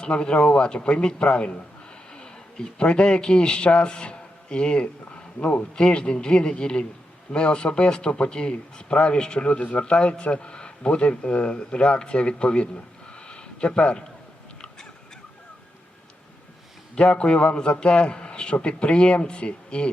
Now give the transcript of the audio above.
Відреагувати, пойміть правильно. Пройде якийсь час і, ну, тиждень, 2 неділі, ми особисто по тій справі, що люди звертаються, буде реакція відповідна. Тепер дякую вам за те, що підприємці і